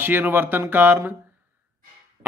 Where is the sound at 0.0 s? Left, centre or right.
Right.